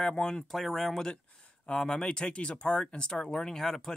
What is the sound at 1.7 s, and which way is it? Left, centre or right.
Speech, left.